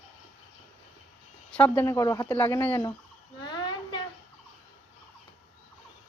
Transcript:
সাবধানে করো, হাতে লাগে না যেন। না না।